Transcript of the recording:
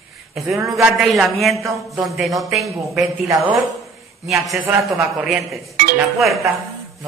Estoy en un lugar de aislamiento donde no tengo ventilador ni acceso a las tomacorrientes. La puerta.